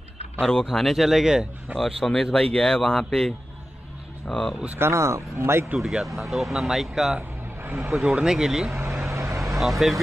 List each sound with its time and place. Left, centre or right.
0.4 s speech: centre
1.8 s speech: centre
4.7 s speech: right
5.8 s speech: centre
7.2 s vehicle: right
7.9 s speech: centre
8.7 s vehicle: right
9.6 s speech: centre